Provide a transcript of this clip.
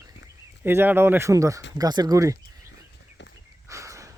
এই জায়গাটা অনেক সুন্দর, গাছের গুড়ি।